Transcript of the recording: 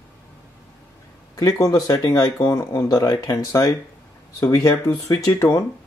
Click on the setting icon on the right hand side. So we have to switch it on.